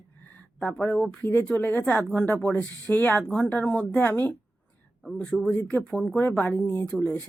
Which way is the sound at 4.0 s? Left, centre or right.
Left.